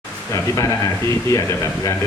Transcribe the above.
พี่ป้าน้าอาที่อาจจะแบบการเดิน